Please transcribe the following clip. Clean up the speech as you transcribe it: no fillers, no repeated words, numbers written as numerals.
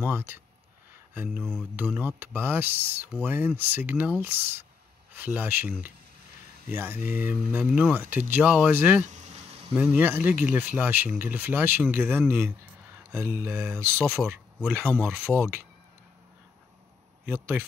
انه do not pass when signals flashing، يعني ممنوع تتجاوزه من يعلق ال flashing. ال flashing ذني الصفر والحمر فوق يطي.